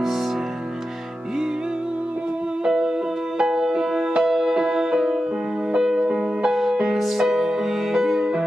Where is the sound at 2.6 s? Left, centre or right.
Centre.